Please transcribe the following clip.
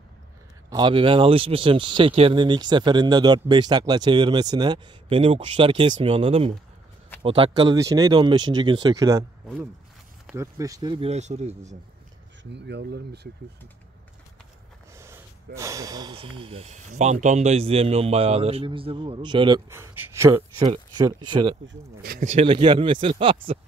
Abi ben alışmışım şekerinin ilk seferinde 4-5 takla çevirmesine. Beni bu kuşlar kesmiyor, anladın mı? O takkalı dişi neydi 15. gün sökülen? Oğlum 4-5'leri bir ay sonra izleyeceğim. Şunun yavruların bir sökülsün. Belki de fazlasını izlersin. Fantom da izleyemiyorum Şu an bayağıdır. elimizde bu var oğlum. Şöyle şöyle şöyle şöyle şöyle Kuşum var. Şöyle gelmesi lazım.